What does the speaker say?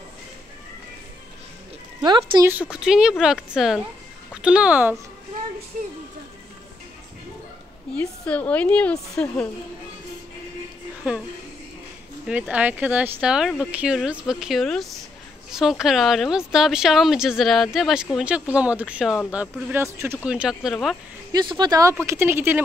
Ne yaptın Yusuf? Kutuyu niye bıraktın? Kutunu al. Ben bir şey diyeceğim. Yusuf, oynuyor musun? Evet arkadaşlar, bakıyoruz bakıyoruz. Son kararımız. Daha bir şey almayacağız herhalde. Başka oyuncak bulamadık şu anda. Burada biraz çocuk oyuncakları var. Yusuf, hadi al paketini, gidelim.